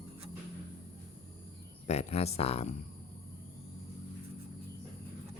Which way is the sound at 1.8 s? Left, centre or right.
Left.